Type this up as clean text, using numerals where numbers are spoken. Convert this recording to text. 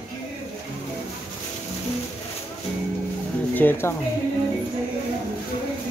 结账。